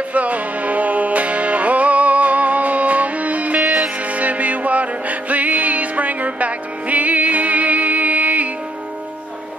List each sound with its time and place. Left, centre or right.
0.1 s music: right
3.6 s music: centre
4.0 s music: right